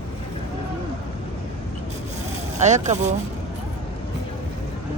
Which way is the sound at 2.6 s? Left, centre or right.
Right.